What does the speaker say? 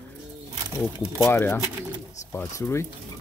Ocuparea spațiului.